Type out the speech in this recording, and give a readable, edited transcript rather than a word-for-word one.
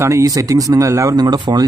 ആണ്. ഈ സെറ്റിംഗ്സ് നിങ്ങൾ എല്ലാവരും നിങ്ങളുടെ ഫോണിൽ